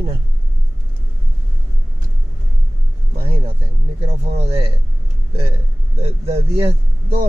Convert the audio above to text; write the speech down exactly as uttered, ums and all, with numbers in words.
Imagínate, un micrófono de, de, de, de diez dólares.